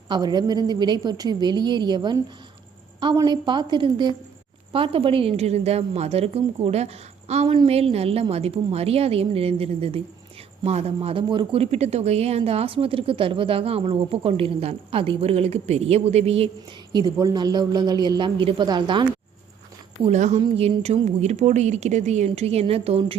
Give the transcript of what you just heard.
அவரிடமிருந்து விடை பெற்று வெளியேறியவன் அவனை பார்த்தபடி நின்றிருந்த மதருக்கும் கூட அவன் மேல் நல்ல மதிப்பும் மரியாதையும் நிறைந்திருந்தது. மாதம் மாதம் ஒரு குறிப்பிட்ட தொகையை அந்த ஆசிரமத்திற்கு தருவதாக அவன் ஒப்புக்கொண்டிருந்தான். அது இவர்களுக்கு பெரிய உதவியே. இதுபோல் நல்ல உள்ளங்கள் எல்லாம் இருப்பதால் தான் உலகம் இன்றும் உயிர்ப்போடு இருக்கிறது என்று என்ன தோன்றி.